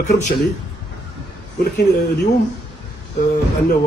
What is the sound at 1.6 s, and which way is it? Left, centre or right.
Speech, left.